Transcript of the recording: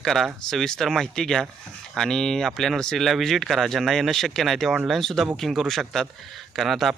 करा, सविस्तर माहिती घ्या आणि आपल्या नर्सरीला व्हिजिट करा. ज्यांना येणं शक्य नाही ते ऑनलाईनसुद्धा बुकिंग करू शकतात, कारण आता.